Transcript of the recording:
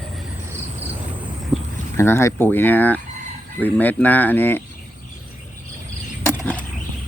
แล้วก็ให้ปุ๋ยเนี่ยฮะ ปุ๋ยเม็ดนะอันนี้